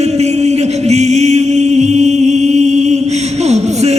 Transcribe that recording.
തിങ്കൾ.